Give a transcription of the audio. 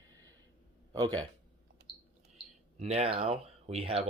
Okay. Now we have